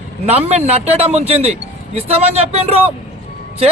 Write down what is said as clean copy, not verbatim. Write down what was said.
నమ్మి నట్టేట ముంచింది. ఇస్తామని చెప్పిండ్రు.